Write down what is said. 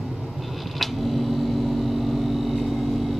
(no speech)